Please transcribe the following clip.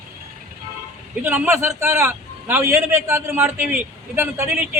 ಇದು ನಮ್ಮ ಸರ್ಕಾರ, ನಾವು ಏನು ಬೇಕಾದರೂ ಮಾಡ್ತೀವಿ, ಇದನ್ನು ತಡಿಲಿಕ್ಕೆ.